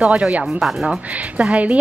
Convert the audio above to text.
多咗飲品咯，就係呢。